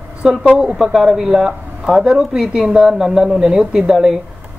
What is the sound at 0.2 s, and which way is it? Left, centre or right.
Speech, centre.